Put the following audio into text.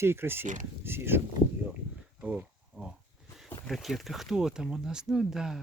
Всій красі, всі, що були. О, о, о. Ракетка. Хто там у нас? Ну да.